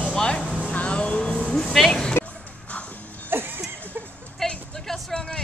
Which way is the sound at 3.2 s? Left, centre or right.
Right.